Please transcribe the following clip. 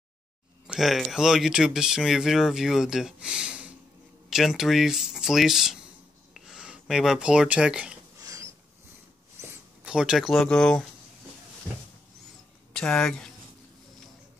Okay, hello YouTube, this is going to be a video review of the Gen 3 fleece made by Polartec. Polartec logo, tag.